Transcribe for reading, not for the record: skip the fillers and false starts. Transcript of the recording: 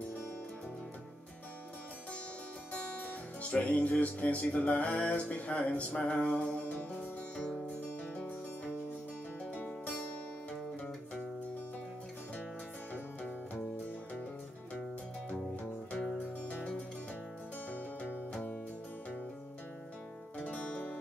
Strangers can't see the lies behind the smile.